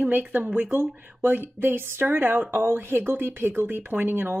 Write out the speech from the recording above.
You make them wiggle? Well, they start out all higgledy-piggledy, pointing in all